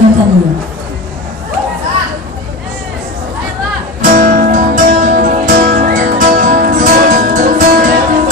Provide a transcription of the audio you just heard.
Ventania.